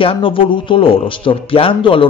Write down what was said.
Hanno voluto loro, storpiando a loro.